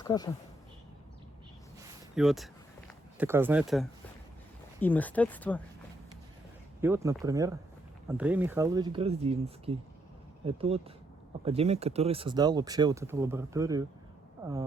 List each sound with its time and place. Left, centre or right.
0.0 s speech: centre
2.1 s a sound: centre
4.8 s speech: centre
6.8 s speech: centre